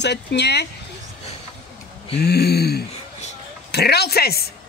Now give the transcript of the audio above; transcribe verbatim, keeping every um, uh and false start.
Setnie. Mm. Proces!